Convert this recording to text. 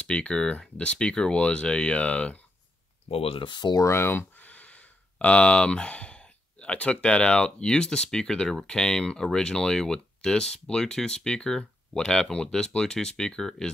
Speaker. The speaker was a, what was it, a 4 ohm. I took that out, used the speaker that came originally with this Bluetooth speaker. What happened with this Bluetooth speaker is